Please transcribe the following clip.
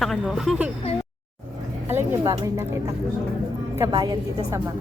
Ano? Alam niyo ba, may nakita kami kabayan dito sa.